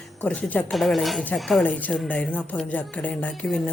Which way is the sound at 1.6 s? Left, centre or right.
Left.